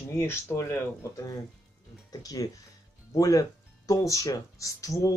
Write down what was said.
что ли, вот они такие более толще ствол.